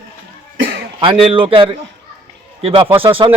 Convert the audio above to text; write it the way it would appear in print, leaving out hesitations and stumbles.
আইনের লোকের কিংবা প্রশাসনের।